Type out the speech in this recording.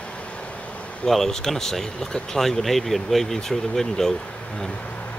Well, I was going to say, look at Clive and Adrian waving through the window.